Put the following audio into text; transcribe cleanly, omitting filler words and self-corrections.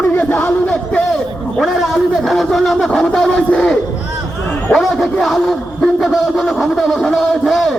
গেছে আলু দেখতে, ওনার আলু দেখানোর জন্য আমরা ক্ষমতায় বসি। ওনাকে কি আলু চিন্তা করার জন্য ক্ষমতা বসানো হয়েছে?